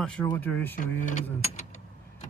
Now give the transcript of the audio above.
Not sure what their issue is, and